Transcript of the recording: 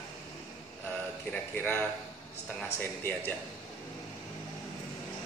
Kira-kira setengah senti aja.